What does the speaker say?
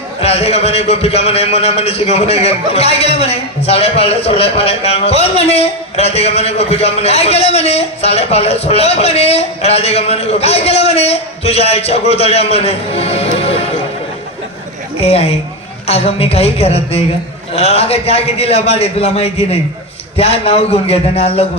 राधिका म्हणे, गोपिका म्हणे, मुना म्हणे, शिंग म्हणे. काय केलं म्हणे? साड्या पाळल्या, सोडल्या पाळल्या काय? कोण म्हणे? राधिका म्हणे, गोपिका म्हणे. काय केलं म्हणे? साड्या पाळल्या, सोडल्या. कोण म्हणे? राधिका म्हणे, गोपिका. काय केलं म्हणे? तुझ्या आईच्या गोधड्या म्हणे. हे आहे, अगं मी काही करत नाही ग. हा? अगं त्या किती लबाड आहे तुला माहिती नाही. त्या नाव घेऊन घेताना अलग.